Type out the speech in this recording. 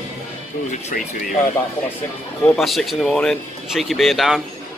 It was a treat with you. About 6:15. 6:15 in the morning. Cheeky beer down.